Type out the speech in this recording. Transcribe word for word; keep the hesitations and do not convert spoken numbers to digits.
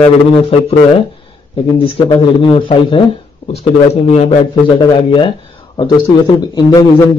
Redmi Note five Pro है, लेकिन जिसके पास Redmi Note five है उसके डिवाइस में भी यहाँ पे add fresh data आ गया है। और दोस्तों ये सिर्फ इंडियन रीजन।